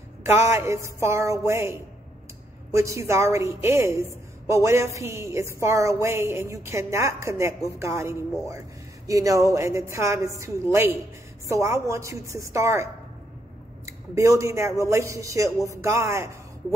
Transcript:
God is far away, which he's already is. But what if he is far away and you cannot connect with God anymore, you know, and the time is too late? So I want you to start building that relationship with God.